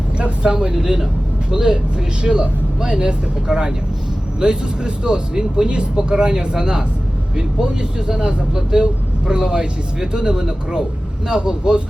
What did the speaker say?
Так само і людина, коли згрішила, має нести покарання. Но Ісус Христос, Він поніс покарання за нас. Він повністю за нас заплатив, проливаючи святу невинну кров на Голгофському.